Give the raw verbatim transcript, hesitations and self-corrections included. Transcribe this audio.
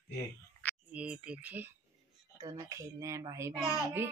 ये। ये देखिए दोनों खेल रहे हैं भाई बहन अभी।